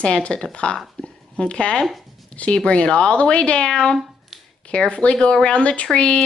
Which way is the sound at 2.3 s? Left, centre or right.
Left.